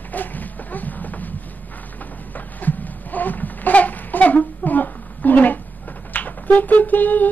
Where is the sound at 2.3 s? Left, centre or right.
Left.